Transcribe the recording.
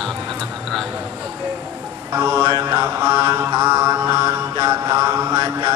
รัตนตรัย Uttamaṃ dānañca dhammaca